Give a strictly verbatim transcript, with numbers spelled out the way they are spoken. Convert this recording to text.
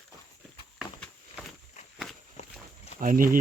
आणि.